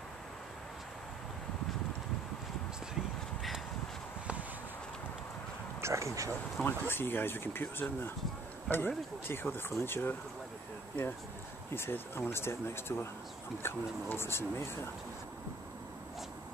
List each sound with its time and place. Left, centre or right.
5.8 s speech: right
6.6 s speech: left
11.7 s speech: left